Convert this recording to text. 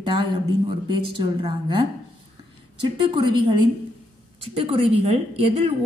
அப்படின்னு ஒரு பேச்சு சொல்கிறாங்க. சிட்டுக்குருவிகள் எதில்